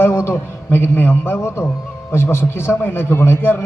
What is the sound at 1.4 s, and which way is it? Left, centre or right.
A man's voice, left.